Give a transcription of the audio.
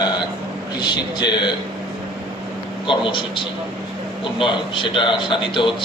কৃষির যে কর্মসূচি উন্নয়ন সেটা সাধিত হচ্ছে।